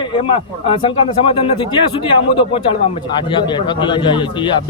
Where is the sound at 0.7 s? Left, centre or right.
Centre.